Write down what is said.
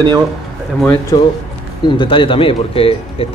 Hemos hecho un detalle también, porque